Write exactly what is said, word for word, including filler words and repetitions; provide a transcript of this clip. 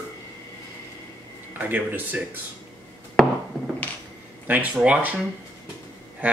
I give it a six. Thanks for watching.